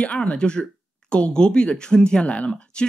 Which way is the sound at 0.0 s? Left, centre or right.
Left.